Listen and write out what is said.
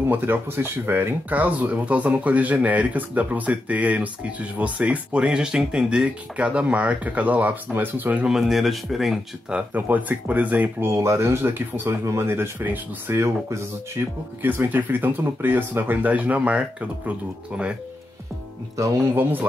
O material que vocês tiverem. Caso, eu vou estar usando cores genéricas que dá pra você ter aí nos kits de vocês. Porém, a gente tem que entender que cada marca, cada lápis e tudo mais funciona de uma maneira diferente, tá? Então pode ser que, por exemplo, o laranja daqui funcione de uma maneira diferente do seu, ou coisas do tipo, porque isso vai interferir tanto no preço, na qualidade e na marca do produto, né? Então, vamos lá.